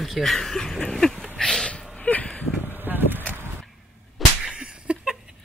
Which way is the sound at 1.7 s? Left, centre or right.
Left.